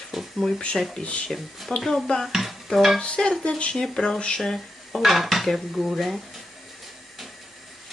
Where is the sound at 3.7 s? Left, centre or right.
Centre.